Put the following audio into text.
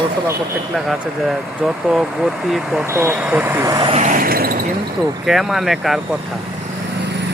পৌরসভা কর্তৃক লেখা আছে যে যত গতি তত ক্ষতি, কিন্তু কে মানে কার কথা।